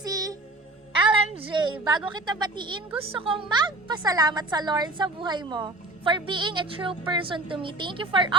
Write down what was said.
Si LMJ, bago kita batiin, gusto kong magpasalamat sa Lord sa buhay mo for being a true person to me. Thank you for